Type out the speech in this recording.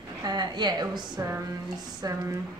Yeah, it was this.